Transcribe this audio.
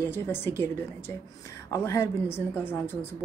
Eləyəcək və sizə geri dönəcək. Allah hər birinizin qazancınızı bol.